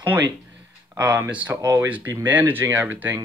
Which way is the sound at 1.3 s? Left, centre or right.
Centre.